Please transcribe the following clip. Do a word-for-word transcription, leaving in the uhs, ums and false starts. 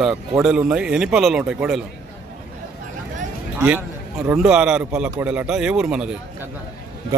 కోడెలు ఉన్నాయి. ఎన్ని పళ్ళలు ఉంటాయి కోడెలు? ఏ రెండు ఆరు ఆరు పళ్ళ కోడెలట. ఏ ఊరు మనది?